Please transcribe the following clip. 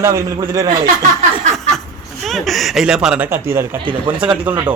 അവരിൽ കുളിച്ചിട്ട് വരാങ്ങളെ. ഇല്ല, പറയണ്ട, കട്ട് ചെയ്താൽ കട്ട് ചെയ്താൽ പൊന്നിസ കട്ട് ചെയ്തോണ്ടോ.